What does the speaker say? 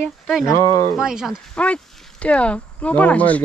Tõin või? Ma ei saanud. Ma ei tea, no pane siis.